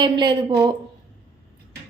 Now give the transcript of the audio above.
ఏం లేదు పో.